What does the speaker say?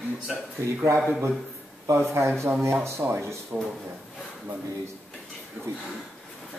So, Could you grab it with both hands on the outside just for, yeah, it might be easy. If it,